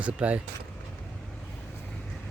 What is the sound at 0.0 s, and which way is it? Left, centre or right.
Speech, centre.